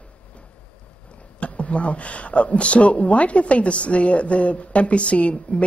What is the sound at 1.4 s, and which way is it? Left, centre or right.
Speech, left.